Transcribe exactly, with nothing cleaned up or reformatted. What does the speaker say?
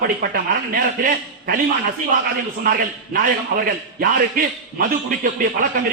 அப்படிப்பட்ட மரண நேரத்திலே கலிமா நசீவாகாது என்று சொன்னார்கள் நாயகம் அவர்கள். யாருக்கு மது குடிக்கக்கூடிய பழக்கம்?